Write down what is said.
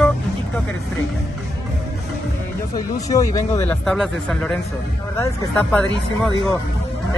Y TikToker estrella. Yo soy Lucio y vengo de las tablas de San Lorenzo. La verdad es que está padrísimo, digo,